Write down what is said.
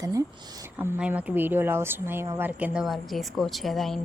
అమ్మాయి మాకు వీడియోలు అవసరమై వర్క్ ఎంతో వర్క్ చేసుకోవచ్చు కదా.